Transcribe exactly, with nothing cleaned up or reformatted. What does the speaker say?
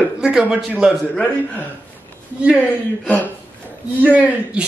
Look how much he loves it. Ready? Yay! Yay! You